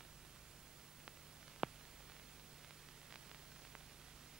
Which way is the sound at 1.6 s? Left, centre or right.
Right.